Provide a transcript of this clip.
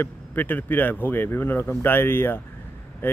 পেটের পীড়ায় ভোগে, বিভিন্ন রকম ডায়রিয়া।